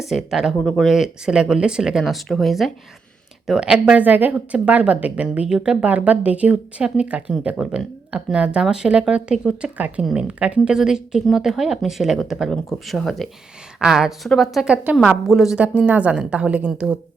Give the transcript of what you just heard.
আছে? তাড়াহুড়ো করে সেলাই করলে সেলাইটা নষ্ট হয়ে যায়। তো একবার জায়গায় হচ্ছে বারবার দেখবেন ভিডিওটা, বারবার দেখে হচ্ছে আপনি কাটিংটা করবেন। আপনার জামা সেলাই করার থেকে হচ্ছে কাটিং মেন। কাটিংটা যদি ঠিক মতো হয় আপনি সেলাই করতে পারবেন খুব সহজে। আর ছোটো বাচ্চার ক্ষেত্রে মাপগুলো যদি আপনি না জানেন তাহলে কিন্তু